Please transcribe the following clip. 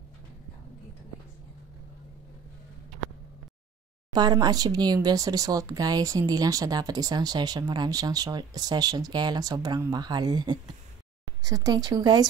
Tawag dito, guys. Para ma-achieve niyo yung best result, guys, hindi lang siya dapat isang session. Marami siyang sessions, kaya lang sobrang mahal. So, thank you guys.